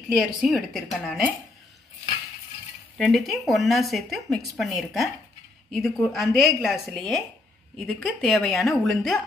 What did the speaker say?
இட்லி அரிசியும் எடுத்திருக்கேன் நான். ரெண்டுத்தையும் ஒன்றா சேர்த்து மிக்ஸ் பண்ணியிருக்கேன். இதுக்கு அதே கிளாஸ்லேயே இதுக்கு தேவையான உளுந்து.